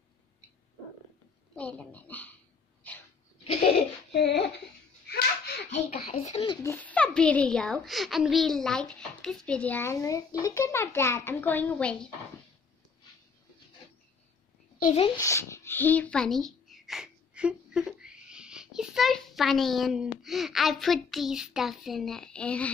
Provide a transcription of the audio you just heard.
Wait a minute. Hey guys, this is a video and we liked this video, and look at my dad, I'm going away. Isn't he funny? He's so funny, and I put these stuff in it.